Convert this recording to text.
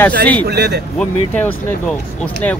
80 वो मीठे उसने दो, उसने।